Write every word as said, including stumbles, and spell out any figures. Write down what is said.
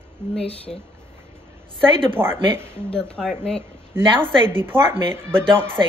Mission. Say department. Department. Now say department, but don't say